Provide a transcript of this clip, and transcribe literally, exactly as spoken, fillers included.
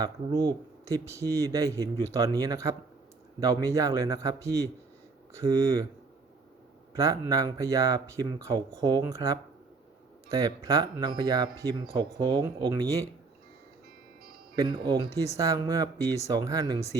ากรูปที่พี่ได้เห็นอยู่ตอนนี้นะครับ เดาไม่ยากเลยนะครับพี่ คือ พระนางพญาพิมพ์เขาโค้งครับ แต่พระนางพญาพิมพ์เขาโค้งองค์นี้ เป็นองค์ที่สร้างเมื่อปี สองห้าหนึ่งสี่